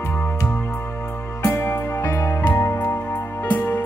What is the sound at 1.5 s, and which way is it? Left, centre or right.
Music, left.